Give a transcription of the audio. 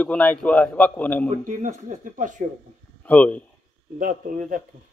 कोण आहे किंवा वाकवू नाही म्हणून. पट्टी नसल्यास ते 500 रुपये. होय. दातोळी दाखव.